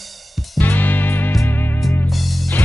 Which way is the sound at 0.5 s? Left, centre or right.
Left.